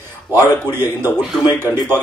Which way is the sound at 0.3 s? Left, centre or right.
Right.